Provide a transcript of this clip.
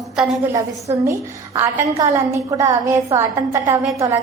అనేది లభిస్తుంది. ఆటంకాలన్నీ కూడా అవే వాటంతట అవే.